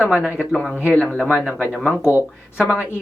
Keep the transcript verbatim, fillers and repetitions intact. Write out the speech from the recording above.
Naman ng ikatlong anghel ang laman ng kanyang mangkok sa mga.